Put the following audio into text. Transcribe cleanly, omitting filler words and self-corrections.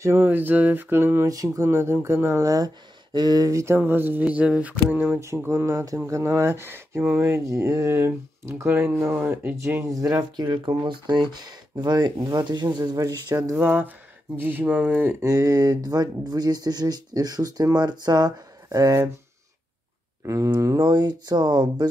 Siema widzowie w kolejnym odcinku na tym kanale. Witam was widzowie w kolejnym odcinku na tym kanale, gdzie mamy kolejny dzień Zdrawki Wielkanocnej 2022. Dziś mamy 26 marca. No i co? Bez